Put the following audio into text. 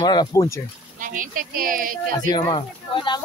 Ahora los punches. La gente que así nomás.